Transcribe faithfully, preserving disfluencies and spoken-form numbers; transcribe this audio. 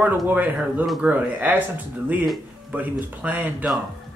The woman and her little girl. They asked him to delete it, but he was playing dumb.